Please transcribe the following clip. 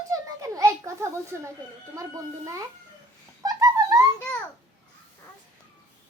না কেন? এই কথা বলছো না কেন? তোমার বন্ধু না? কথা বলো। বন্ধু।